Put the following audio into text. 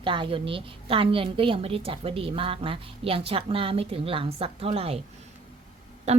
กายนนี้ การเงินก็ยังไม่ได้จัดว่าดีมากนะ ยังชักหน้าไม่ถึงหลังสักเท่าไหร่